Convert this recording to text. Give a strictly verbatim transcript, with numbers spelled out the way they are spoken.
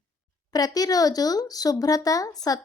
ప్రతిరోజు శుభ్రత.